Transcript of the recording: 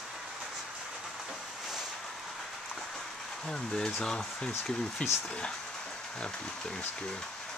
And there's our Thanksgiving feast there. Happy Thanksgiving.